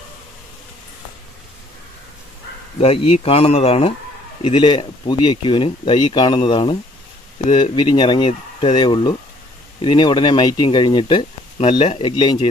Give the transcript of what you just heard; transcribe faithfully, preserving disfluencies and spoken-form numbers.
ദാ ഈ കാണുന്നതാണ് ഇതിലെ പുതിയ ക്യൂന്. ദാ ഈ കാണുന്നതാണ്, ഇത് വിരിഞ്ഞിറങ്ങിയിട്ടതേ ഉള്ളൂ. ഇതിനെ ഉടനെ മൈറ്റിങ് കഴിഞ്ഞിട്ട് നല്ല എഗ് ലൈൻ ചെയ്ത്.